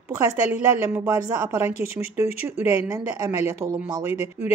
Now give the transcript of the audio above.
Bu xəstəliklərlə mübarizə aparan keçmiş döyüşçü ürəyindən də əməliyyat olunmalı idi.